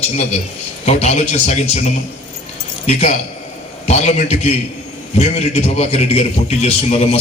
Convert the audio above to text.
చిన్నది కాబట్టి ఆలోచన సాగించండి అమ్మా. ఇక పార్లమెంటుకి వేమిరెడ్డి ప్రభాకర్ రెడ్డి గారు పోటీ చేస్తున్నారమ్మా.